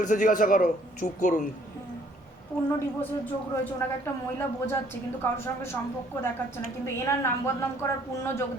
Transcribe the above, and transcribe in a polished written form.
জিজ্ঞাসা করো, চুপ করুন। পূর্ণ ডিভোর্সের যোগ রয়েছে। ওনাকে একটা মহিলা বোঝাচ্ছে, কিন্তু কারোর সঙ্গে সম্পর্ক দেখাচ্ছে না, কিন্তু এনার নাম বদনাম করার পূর্ণ যোগ।